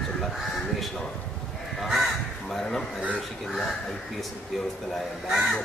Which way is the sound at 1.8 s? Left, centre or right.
Centre.